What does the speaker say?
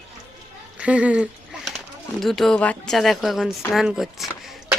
দুটো বাচ্চা দেখো এখন স্নান করছে।